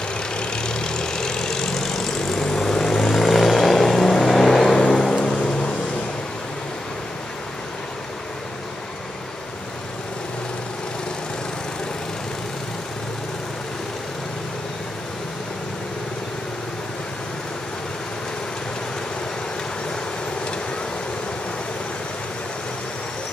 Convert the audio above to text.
(no speech)